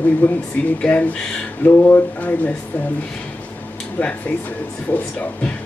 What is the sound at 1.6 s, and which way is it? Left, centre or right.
Speech, left.